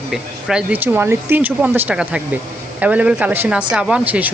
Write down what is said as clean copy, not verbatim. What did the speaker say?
Price দিচ্ছি only 350 টাকা থাকবে। অ্যাভেলেবেল কালেকশন আছে আবার সেই।